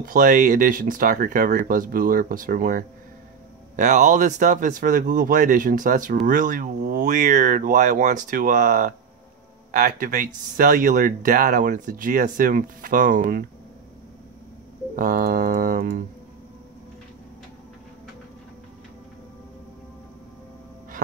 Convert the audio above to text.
Play Edition stock recovery plus bootloader plus firmware. Yeah, all this stuff is for the Google Play Edition, so that's really weird why it wants to activate cellular data when it's a GSM phone.